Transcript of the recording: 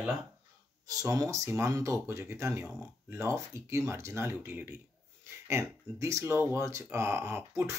ହେଲା ସମ ସୀମାନ୍ତ ଉପଯୋଗିତା ନିୟମ, law of equimarginal utility. And this law was put.